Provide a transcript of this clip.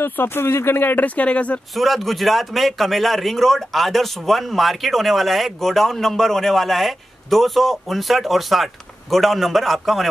तो शॉप पे विजिट करने का एड्रेस क्या रहेगा सर? सूरत गुजरात में Kamela ring road, Adarsh 1 market होने वाला है। गोडाउन नंबर होने वाला है 259 और 60 गोडाउन नंबर आपका होने।